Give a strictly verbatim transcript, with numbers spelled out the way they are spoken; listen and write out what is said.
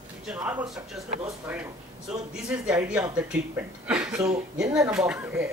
மிச்ச normal ஸ்ட்ரக்சர்ஸ்க்கு dose குறையணும். So this is the idea of the treatment. So என்ன நம்ம?